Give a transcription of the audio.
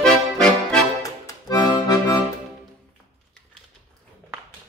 (no speech)